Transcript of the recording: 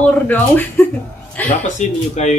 Dong. Kenapa sih menyukai